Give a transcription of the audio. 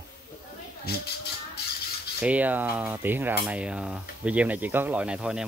Cái tỉa hàng rào này, video này chỉ có cái loại này thôi anh em.